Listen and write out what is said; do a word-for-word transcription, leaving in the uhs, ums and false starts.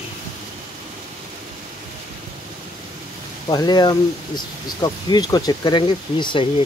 पहले हम इस इसका फ्यूज को चेक करेंगे, फ्यूज सही है।